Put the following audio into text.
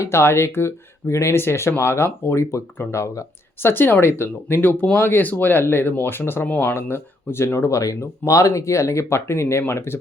താഴേക്ക് വീണതിന് ശേഷമാകാം ഓടിപ്പോയിട്ടുണ്ടാവുക. സച്ചിൻ അവിടെ എത്തുന്നു. നിന്റെ ഉപ്പുമാവ് കേസ് പോലെ അല്ല ഇത്, മോഷണ ശ്രമമാണെന്ന് ഉജ്ജ്വലിനോട് പറയുന്നു. മാറി നിൽക്കുക, അല്ലെങ്കിൽ പട്ടി നിന്നെ മണപ്പിച്ച്.